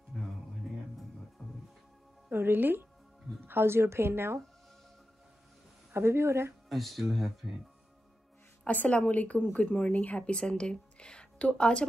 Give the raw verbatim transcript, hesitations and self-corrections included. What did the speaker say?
No, honey, I'm awake. Oh, really? How's your pain now? अभी भी हो रहा है? I still have pain. अस्सलाम वालेकुम, good morning, happy Sunday. तो आज।